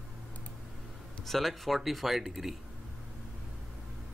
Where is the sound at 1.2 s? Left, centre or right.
Centre.